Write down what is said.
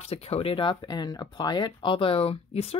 To coat it up and apply it, although you certainly